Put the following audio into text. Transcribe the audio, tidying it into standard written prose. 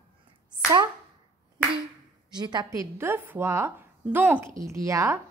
Sali. J'ai tapé deux fois, donc il y a.